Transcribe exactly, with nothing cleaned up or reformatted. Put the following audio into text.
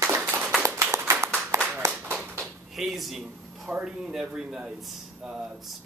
All right. Hazing, partying every night, uh,